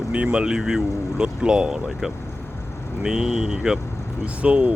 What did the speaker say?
วันนี้มารีวิวรถหล่อหน่อยครับ นี่ครับฟูโซ.